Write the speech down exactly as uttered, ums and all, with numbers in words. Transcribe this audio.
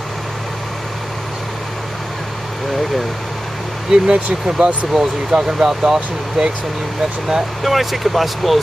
Yeah, I can. You mentioned combustibles. Are you talking about the oxygen tanks when you mentioned that? No, when I say combustibles,